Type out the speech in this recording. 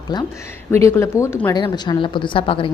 பார்க்கலாம். வீடியோக்குள்ளே போகிறதுக்கு முன்னாடி நம்ம சேனலை புதுசாக பார்க்குறீங்க.